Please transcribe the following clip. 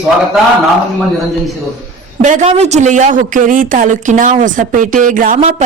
ಸ್ವಾಗತ. ನಾನು ನಿಮ್ಮ ನಿರಂಜನ್ ಶಿರೋಡ್. ಬೆಳಗಾವಿ ಜಿಲ್ಲೆಯ ಹುಕ್ಕೇರಿ ತಾಲೂಕಿನ ಹೊಸಪೇಟೆ ಗ್ರಾಮ.